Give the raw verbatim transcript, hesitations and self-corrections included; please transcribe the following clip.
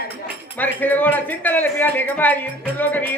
మరి సిరగోడ చింతల లేకబాయి.